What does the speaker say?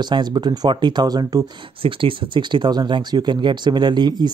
Science, between 40,000 to 60,000 ranks you can get. Similarly,